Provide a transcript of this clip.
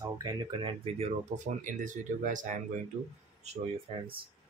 How can you connect with your Oppo phone? In this video guys, I am going to show you friends.